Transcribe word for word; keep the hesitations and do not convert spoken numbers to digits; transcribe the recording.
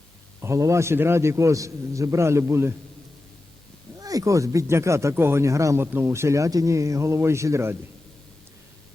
Голова сільради якогось зібрали були, а якогось бідняка такого неграмотного у Селятині головою сільради.